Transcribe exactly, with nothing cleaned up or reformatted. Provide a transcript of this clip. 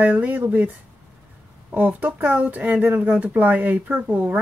A little bit of top coat, and then I'm going to apply a purple.